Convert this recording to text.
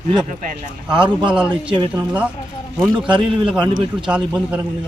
వీళ్ళకు 6 రూపాయలలో ఇచ్చే వేతనంలో 2 కర్రీలు వీళ్ళకి అండిపెట్టుడు చాలా ఇబ్బందికరంగా ఉంది.